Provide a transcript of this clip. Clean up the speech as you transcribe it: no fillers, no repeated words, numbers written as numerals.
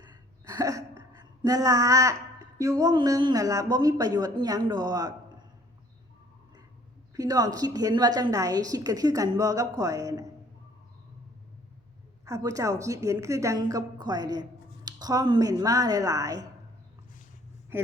นั่นล่ะ อยู่วงหนึ่งนั่นล่ะ บ่มีประโยชน์อิหยังดอก พี่น้องคิดเห็นว่าจั่งใด คิดกันคือกันบ่กับข้อยน่ะ ถ้าผู้เจ้าคิดเห็นคือจั่งกับข้อยเนี่ย คอมเมนต์มาหลายๆ ให้